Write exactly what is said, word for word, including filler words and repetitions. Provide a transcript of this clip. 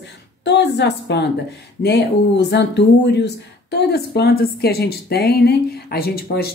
Todas as plantas, né? Os antúrios, todas as plantas que a gente tem, né? A gente pode